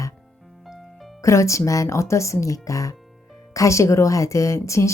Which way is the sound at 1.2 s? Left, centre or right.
Left.